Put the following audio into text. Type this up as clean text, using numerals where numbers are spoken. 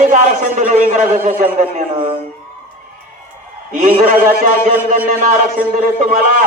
आरक्षण दिलं इंग्रजाच्या जनगणनेनं? इंग्रजाच्या जनगणनेनं आरक्षण दिले तुम्हाला.